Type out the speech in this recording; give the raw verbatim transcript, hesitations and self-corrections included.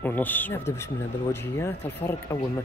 ونص. نبدأ بسم الله بالوجهيات. الفرق أول ما.